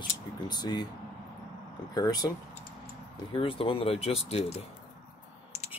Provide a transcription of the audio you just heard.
You can see comparison. And here's the one that I just did.